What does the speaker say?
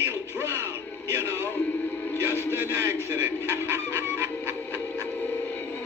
He'll drown, you know. Just an accident.